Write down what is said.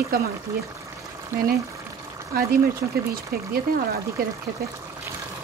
कम आती है। मैंने आधी मिर्चों के बीज फेंक दिए थे और आधी के रखे थे।